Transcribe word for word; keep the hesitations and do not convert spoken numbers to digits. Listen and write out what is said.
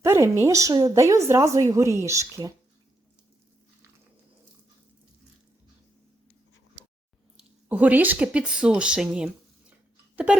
Перемішую, даю зразу й горішки. Горішки підсушені. Тепер